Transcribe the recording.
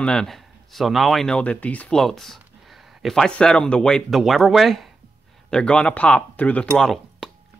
Then, so now I know that these floats, if I set them the Weber way, they're gonna pop through the throttle.